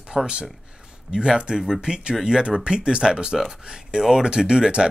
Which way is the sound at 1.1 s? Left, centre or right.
Centre.